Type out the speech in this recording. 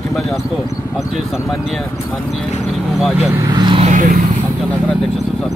असतो आमचे सन्माननीय माननीय गिरीभाऊ महाजन तसेच आमच्या नगराध्यक्ष.